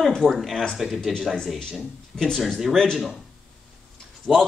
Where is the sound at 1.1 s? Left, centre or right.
Centre.